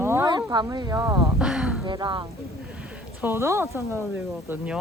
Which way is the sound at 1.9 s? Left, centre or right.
Centre.